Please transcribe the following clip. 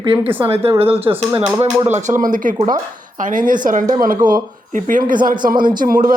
PM Kisan అయితే విడుదల చేస్తుంది. 43 లక్షల మందికి కూడా ఆయన ఏం చేశారంటే మనకు ఈ పిఎం కిసాన్కి సంబంధించి 3,000.